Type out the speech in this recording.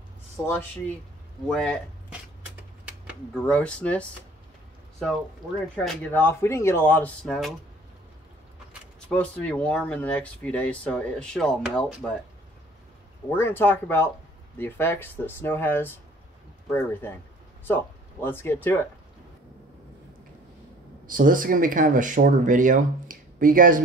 Slushy, wet grossness. So we're going to try to get it off. We didn't get a lot of snow. It's supposed to be warm in the next few days, so it should all melt, but we're going to talk about the effects that snow has for everything. So let's get to it. So this is going to be kind of a shorter video, but you guys